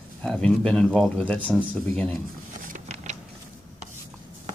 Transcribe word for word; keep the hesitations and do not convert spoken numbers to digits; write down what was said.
having been involved with it since the beginning.